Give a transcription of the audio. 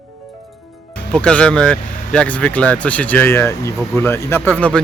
Pokażemy jak zwykle, co się dzieje i w ogóle. I na pewno będzie.